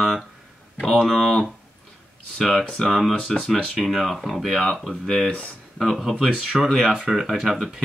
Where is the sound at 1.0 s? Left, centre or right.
Centre.